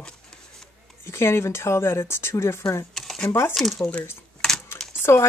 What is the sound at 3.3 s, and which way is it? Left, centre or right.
Dishes, left.